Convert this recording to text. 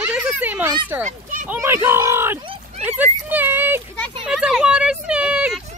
It is a sea monster. Oh my God! It's a snake! It's a water snake!